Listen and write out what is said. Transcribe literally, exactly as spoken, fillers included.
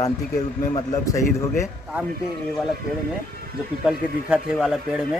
क्रांति के रूप में मतलब शहीद हो गए। आम के ये वाला पेड़ में जो पीपल के दिखत है वाला पेड़ में।